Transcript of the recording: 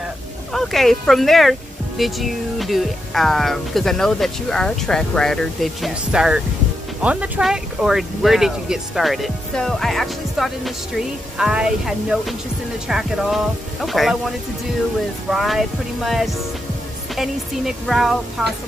Okay, from there, did you do, because I know that you are a track rider, did you start on the track or where did you get started? So I actually started in the street. I had no interest in the track at all. Okay. All I wanted to do was ride pretty much any scenic route possible.